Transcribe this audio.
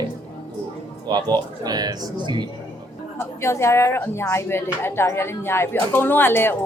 ဟိုပါပေါ့အဲစီ ဟုတ်ပျော်စရာတွေကတော့အများကြီးပဲလေ။အတာတွေကလည်းအများကြီးပြီးတော့အကုန်လုံးကလည်းဟို။